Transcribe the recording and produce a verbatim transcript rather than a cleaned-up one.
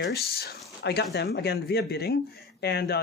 I got them again via bidding, and uh,